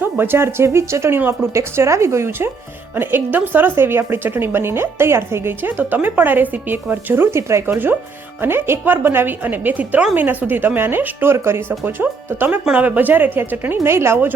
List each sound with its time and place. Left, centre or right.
0.0 s speech: right